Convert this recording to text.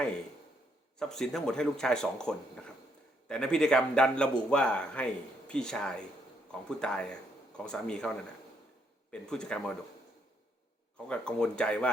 ให้ ทรัพย์สินทั้งหมดให้ลูกชาย2คนนะครับ แต่ในพินัยกรรมดันระบุว่าให้พี่ชายของผู้ตายของสามีเขานั่นนะ เป็นผู้จัดการมรดก เขาก็กังวลใจว่า